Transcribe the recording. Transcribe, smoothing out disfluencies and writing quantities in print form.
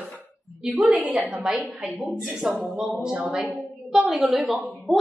如果你嘅人係咪係好接受無我無常係咪？當你個女講好。